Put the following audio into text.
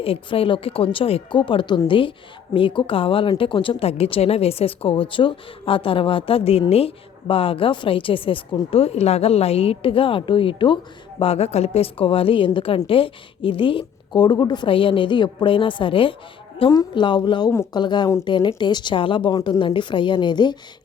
Egg ఫ్రైలోకి కొంచెం ఎక్కువ పడుతుంది. మీకు కావాలంటే కొంచెం తగ్గించైనా వేసేసుకోవచ్చు. ఆ తర్వాత దీన్ని బాగా ఫ్రై చేసేసుకుంటూ ఇలాగ లైట్గా అటు ఇటు బాగా కలిపేసుకోవాలి. ఎందుకంటే ఇది కోడిగుడ్డు ఫ్రై అనేది ఎప్పుడైనా సరే లావు లావు ముక్కలుగా ఉంటేనే టేస్ట్ చాలా బాగుంటుందండి ఫ్రై అనేది.